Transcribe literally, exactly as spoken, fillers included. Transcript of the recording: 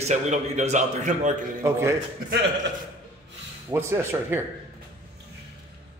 Said we don't need those out there in the market anymore. Okay. What's this right here?